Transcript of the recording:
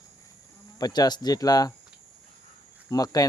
50 જેટલા મકાઈ.